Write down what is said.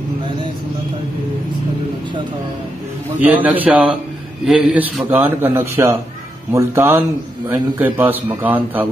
मैंने सुना था कि इसका जो नक्शा था, ये नक्शा, ये इस मकान का नक्शा मुल्तान इनके पास मकान था।